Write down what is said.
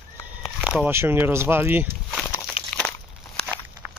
Koła się nie rozwali.